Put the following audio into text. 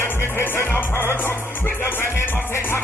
With the